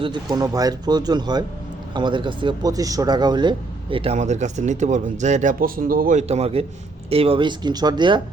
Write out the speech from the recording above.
যদি কোনো ভাইয়ের প্রয়োজন হয় আমাদের কাছ থেকে 2500 টাকা হলে এটা আমাদের কাছ থেকে নিতে পারবেন। যে এটা পছন্দ হবো এটা আমাকে এইভাবে স্ক্রিনশট দিয়ে।